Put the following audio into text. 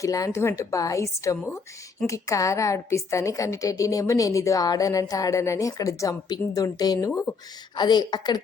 ఇలాంటివంటే బాగా ఇష్టము. ఇంక ఈ కారు ఆడిపిస్తాను. కానీ టెడ్డీనేమో నేను ఇది ఆడానంటే ఆడానని అక్కడ జంపింగ్ ఉంటేను అదే అక్కడ.